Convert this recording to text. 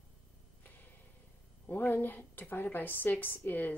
1 divided by 6 is